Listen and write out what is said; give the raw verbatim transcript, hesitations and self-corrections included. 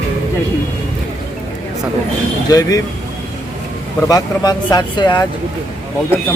जय भीम। जय भीम। प्रभाग क्रमांक सात से आज बहुजन।